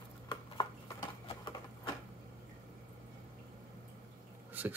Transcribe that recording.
6.